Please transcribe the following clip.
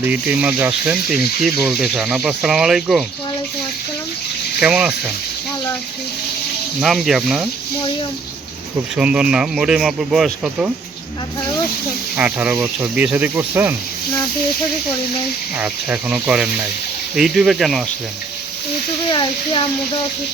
ইউটিউবের মাঝে আসলেন, তিনি কি বলতে চান? আপা, আসসালামু আলাইকুম। ওয়ালাইকুম আসসালাম। কেমন আছেন? ভালো আছি। নাম কি আপনার? মরিয়ম। খুব সুন্দর নাম। মরিয়ম আপুর বয়স কত? 18 বছর। 18 বছর। বিয়ে শাদী করছেন? না, বিয়ে শাদী করি নাই। আচ্ছা, এখনো করেন নাই। ইউটিউবে কেন আসলেন? ইউটিউবে আইছি, আম্মুটা অসুস্থ।